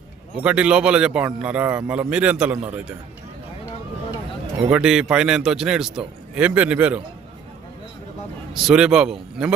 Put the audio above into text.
ఒకటి లోపల చెప్పమంటున్నారా? మళ్ళీ మీరు ఎంతలో ఉన్నారు అయితే? ఒకటి పైన ఎంత వచ్చినా ఇడుస్తావు. ఏం పేరు నీ పేరు? సూర్యబాబు. నెంబర్.